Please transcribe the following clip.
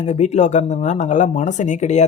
எங்கள் வீட்டில் உட்காந்துருந்தா நாங்கெல்லாம் மனுஷனே கிடையாது.